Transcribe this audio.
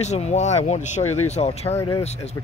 Reason why I wanted to show you these alternatives is because